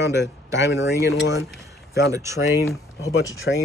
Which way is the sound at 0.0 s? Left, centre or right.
Centre.